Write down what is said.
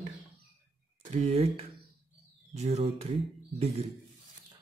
3803 degree.